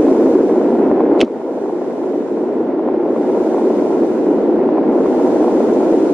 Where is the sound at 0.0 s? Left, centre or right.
Right.